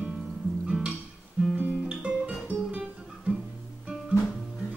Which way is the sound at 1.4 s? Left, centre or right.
Right.